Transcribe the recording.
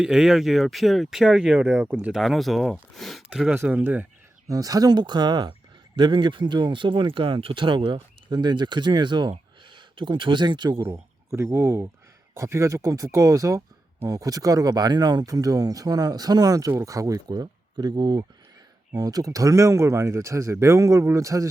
AR 계열, PR 계열 해갖고 이제 나눠서 들어갔었는데 사종복합 내병계 품종 써보니까 좋더라고요. 그런데 이제 그 중에서 조금 조생 쪽으로, 그리고 과피가 조금 두꺼워서 고춧가루가 많이 나오는 품종 선호하는 쪽으로 가고 있고요. 그리고 조금 덜 매운 걸 많이들 찾으세요. 매운 걸 물론.